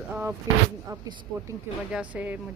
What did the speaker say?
आपकी सपोर्टिंग की वजह से।